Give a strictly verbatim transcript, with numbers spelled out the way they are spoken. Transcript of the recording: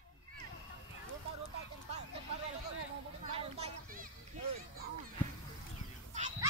រួមទៅរួមទៅចាំប៉ាចាំប៉ារួមទៅរួមទៅ។